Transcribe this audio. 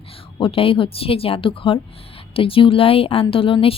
ওটাই হচ্ছে জাদুঘর। তো জুলাই আন্দোলনের।